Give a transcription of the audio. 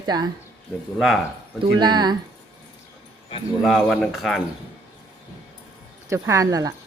จ้ะ เดือนตุลาวันที่ ตุลา 1 ตุลาวันอังคาร จะผ่านแล้วล่ะ